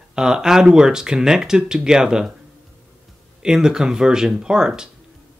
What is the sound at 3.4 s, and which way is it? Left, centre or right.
Speech, centre.